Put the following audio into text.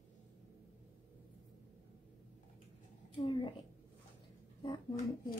All right, that one